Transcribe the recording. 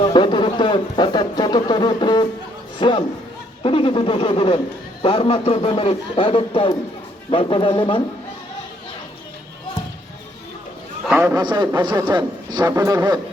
অতিরিক্ত অর্থাৎ চতুর্থ রেফারি সিয়াম, তিনি কিন্তু দেখিয়ে দিলেন তার মাত্র 2 minute added time. বল পাবে লিমান, হাওয়া ভাষায় ভাসিয়েছেন সাফলের হেড।